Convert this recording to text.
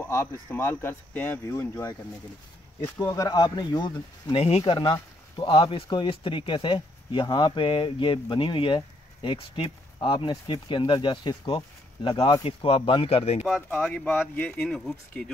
आप इस्तेमाल कर सकते हैं व्यू एंजॉय करने के लिए। इसको अगर आपने यूज़ नहीं करना तो आप इसको इस तरीके से यहाँ पे ये बनी हुई है एक स्ट्रिप, आपने स्ट्रिप के अंदर जस्ट इसको लगा के इसको आप बंद कर देंगे। बात आगे बात ये इन हुक्स की।